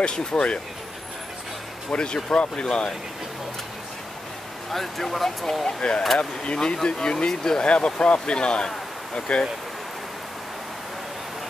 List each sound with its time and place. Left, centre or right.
0.0 s speech: left
1.9 s speech: left
4.6 s speech: centre
5.8 s speech: left
7.6 s speech: left